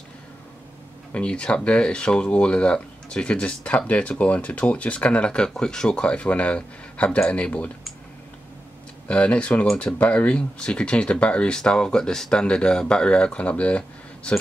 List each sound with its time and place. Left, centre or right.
1.1 s speech: centre
9.0 s speech: centre